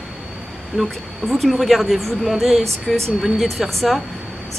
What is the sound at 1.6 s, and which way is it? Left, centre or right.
A woman's voice, centre.